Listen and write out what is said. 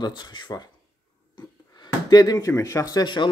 Da çıxış var. Dediyim kimi, şəxsi əşyalar.